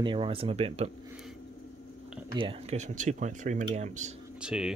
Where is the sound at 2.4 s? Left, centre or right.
Right.